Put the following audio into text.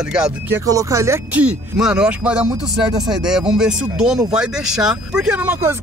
Ligado? Que é colocar ele aqui. Mano, eu acho que vai dar muito certo essa ideia. Vamos ver se o dono vai deixar. Porque é a mesma coisa.